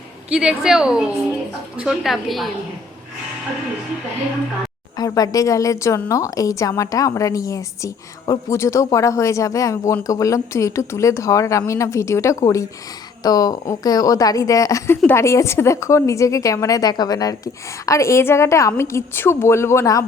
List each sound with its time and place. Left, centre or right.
0.3 s a woman's voice: centre
2.0 s a woman's voice: centre
4.9 s a woman's voice: left
13.2 s a woman's voice: left